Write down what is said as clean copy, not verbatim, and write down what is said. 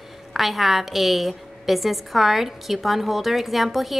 I have a business card coupon holder example here.